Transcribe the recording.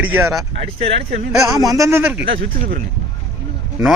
அடிக்காரா? அடிச்சாரு, அடிச்சாரு மீன். ஆமா, அந்த அந்த இருக்கு. அதான் சுத்துது பாருங்க.